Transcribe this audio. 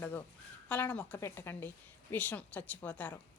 ఫలానా మొక్క పెట్టకండి, విషం, చచ్చిపోతారు.